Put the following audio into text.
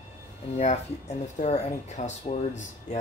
And yeah, if there are any cuss words, yeah,